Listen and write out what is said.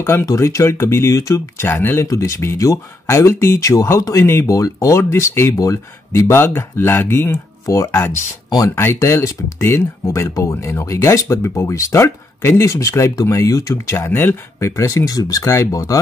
Welcome to Richard Cabile YouTube channel, and to this video, I will teach you how to enable or disable debug logging for ads on itel S15 mobile phone. And okay guys, but before we start, kindly subscribe to my YouTube channel by pressing the subscribe button.